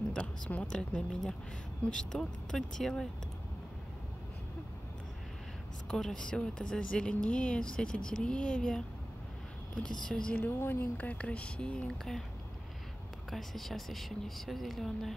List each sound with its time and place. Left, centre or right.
0.5 s speech: centre
5.9 s speech: centre
9.8 s speech: centre
10.4 s speech: left; by 12.2 s centre
13.3 s speech: centre